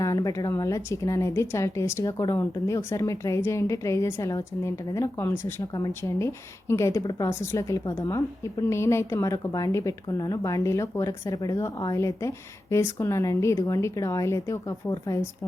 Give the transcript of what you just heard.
నానబెట్టడం వల్ల చికెన్ అనేది చాలా టేస్ట్గా కూడా ఉంటుంది. ఒకసారి మీరు ట్రై చేయండి. ట్రై చేసి ఎలా వచ్చింది ఏంటనేది నాకు కామెంట్ సెక్షన్లో కామెంట్ చేయండి. ఇంకైతే ఇప్పుడు ప్రాసెస్లోకి వెళ్ళిపోదామా. ఇప్పుడు నేనైతే మరొక బాండీ పెట్టుకున్నాను. బాండీలో కూరకు సరిపడగా ఆయిల్ అయితే వేసుకున్నానండి. ఇదిగోండి, ఇక్కడ ఆయిల్ అయితే ఒక 4-5 స్పూన్.